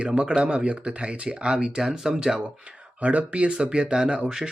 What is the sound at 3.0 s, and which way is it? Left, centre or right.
Speech, right.